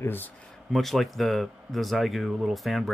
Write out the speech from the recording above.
Is much like the Xiegu little fan